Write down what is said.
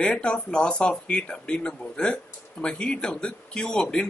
Rate of loss of heat அப்படின்னும் போது நம்ம ஹீட்டை வந்து Q அப்படின்னு.